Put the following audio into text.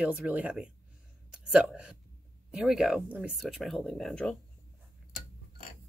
Feels really heavy. So here we go. Let me switch my holding mandrel.